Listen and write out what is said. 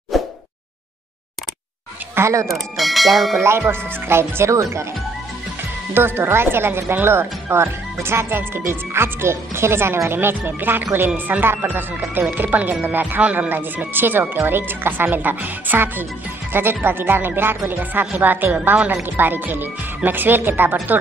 Hello दोस्तों, channel को like और सब्सक्राइब जरूर करें। दोस्तों, रॉयल चैलेंजर बेंगलोर और गुजरात जायंट्स के बीच आज के खेले जाने वाले मैच में विराट कोहली ने शानदार प्रदर्शन करते हुए 53 गेंदों में 58 रन बनाए, जिसमें 6 चौके और 1 छक्का शामिल था। साथ ही रजत पाटीदार ने विराट कोहली का साथ निभाते हुए 52 रन की पारी खेली। मैक्सवेल के ताबड़तोड़।